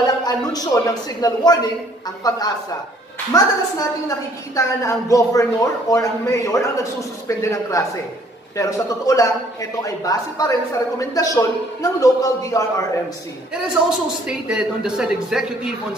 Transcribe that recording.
Walang anunsyo ng signal warning ang PAGASA. Madalas nating nakikita na ang governor or ang mayor ang nagsususpende ng klase. Pero sa totoo lang, ito ay base pa rin sa rekomendasyon ng local DRRMC. It is also stated on the said executive on